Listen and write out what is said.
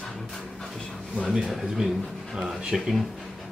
No, I mean, has it been shaking?